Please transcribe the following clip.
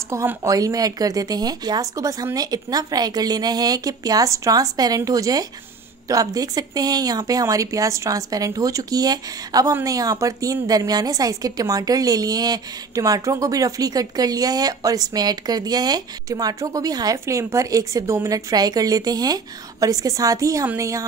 को हम ऑयल में ऐड कर देते हैं। प्याज को बस हमने इतना फ्राई कर लेना है कि प्याज ट्रांसपेरेंट हो जाए। तो आप देख सकते हैं यहाँ पे हमारी प्याज ट्रांसपेरेंट हो चुकी है। अब हमने यहाँ पर 3 दरमियाने साइज़ के टमाटर ले लिए हैं। टमाटरों को भी रफली कट कर लिया है और इसमें ऐड कर दिया है। टमाटरों को भी हाई फ्लेम पर 1 से 2 मिनट फ्राई कर लेते हैं। और इसके साथ ही हमने यहाँ